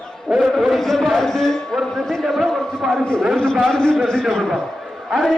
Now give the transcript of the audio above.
ஒரு சிப்பு அரிசி, ஒரு ட்ரெஸ்ஸிங் டேபிள், ஒரு சிப்பு அரிசி. ஒரு சிப்பு அரிசி, ட்ரெஸ்ஸிங் டேபிள்.